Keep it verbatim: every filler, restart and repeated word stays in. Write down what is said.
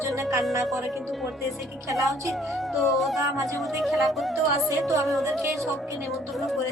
জন্য কান্না করে, কিন্তু পড়তে এসে কি খেলা উচিত? তো ওরা মাঝে মধ্যে খেলা করতেও আসে। তো আমি ওদেরকে সবকে নেমন্তন্ন করে।